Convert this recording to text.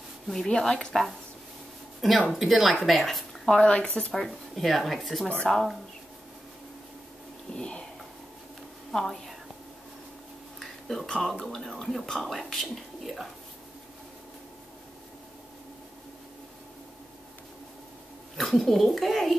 Maybe it likes baths. No, it didn't like the bath. Oh, it likes this part. Yeah, it likes this part. Massage. Yeah. Oh, yeah. Little paw going on. Little paw action. Yeah. Okay.